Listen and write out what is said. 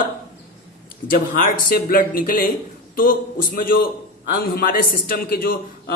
जब हार्ट से ब्लड निकले तो उसमें जो अंग हमारे सिस्टम के जो